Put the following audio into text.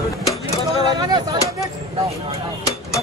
15 वाली।